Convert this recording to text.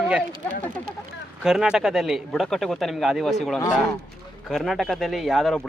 ನಿಮಗೆ ಕರ್ನಾಟಕದಲ್ಲಿ ಬುಡಕಟ್ಟು ಗೊತ್ತಾ ನಿಮ್ಗೆ ಆದಿವಾಸಿಗಳು ಅಂತ? ಕರ್ನಾಟಕದಲ್ಲಿ ಯಾವ್ದಾದ್ರು.